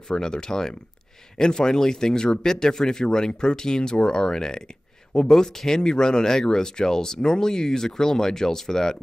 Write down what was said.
For another time. And finally, things are a bit different if you're running proteins or RNA. While both can be run on agarose gels, normally you use acrylamide gels for that,